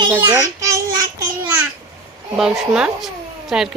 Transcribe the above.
বাজার বাউশ মাছ 4।